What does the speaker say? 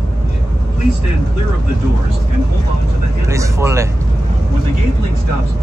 Please stand clear of the doors and hold on to the handrails. Please full ya. When the gate link stops,